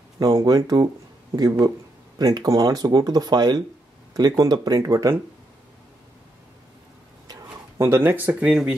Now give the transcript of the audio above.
Now I'm going to give a print command. So go to the file, click on the print button. On the next screen we